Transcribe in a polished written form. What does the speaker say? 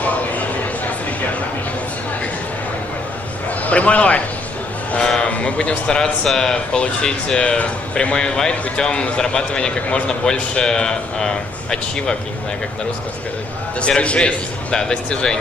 Прямой invite. Мы будем стараться получить прямой invite путем зарабатывания как можно больше ачивок, я не знаю, как на русском сказать. Достижений. Да, достижений.